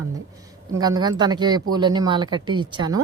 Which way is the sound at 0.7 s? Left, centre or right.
Centre.